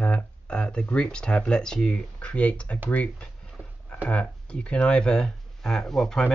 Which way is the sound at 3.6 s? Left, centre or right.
Left.